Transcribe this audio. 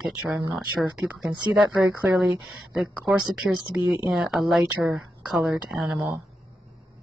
Picture. I'm not sure if people can see that very clearly. The horse appears to be a lighter colored animal.